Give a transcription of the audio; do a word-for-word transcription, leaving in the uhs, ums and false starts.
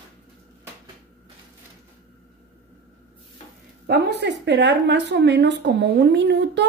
Vamos a esperar más o menos como un minuto.